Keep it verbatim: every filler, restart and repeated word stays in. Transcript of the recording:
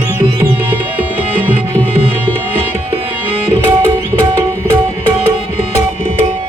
(no speech)